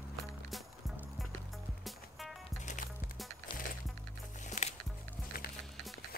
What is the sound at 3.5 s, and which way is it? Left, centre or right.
Music, left.